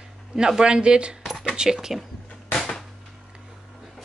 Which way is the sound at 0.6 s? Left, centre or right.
Right.